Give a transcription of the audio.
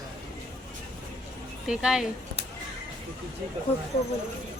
ते काय?